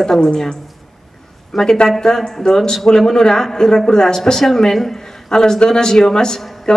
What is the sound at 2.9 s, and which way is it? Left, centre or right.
Speech, centre.